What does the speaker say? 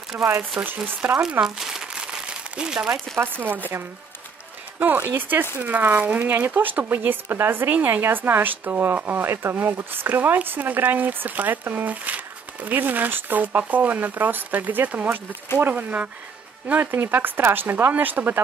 Открывается очень странно. И давайте посмотрим. Ну, естественно, у меня не то чтобы есть подозрения, я знаю, что это могут вскрывать на границе, поэтому видно, что упаковано просто где-то, может быть, порвано, но это не так страшно. Главное, чтобы